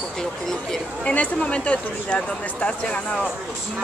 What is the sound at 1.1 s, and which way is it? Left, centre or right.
Speech, left.